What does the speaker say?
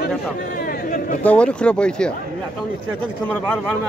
عطاوها لك ولا بغيتيها؟ عطاوني ثلاثة، قلت لهم أربعة أربعة.